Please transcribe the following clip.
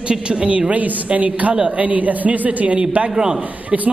To any race, any color, any ethnicity, any background. It's not.